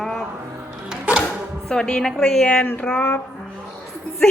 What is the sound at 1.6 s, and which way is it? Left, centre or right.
Speech, centre.